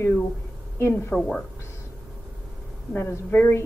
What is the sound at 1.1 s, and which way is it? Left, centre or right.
Speech, centre.